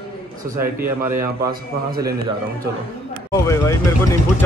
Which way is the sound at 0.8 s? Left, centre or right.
Centre.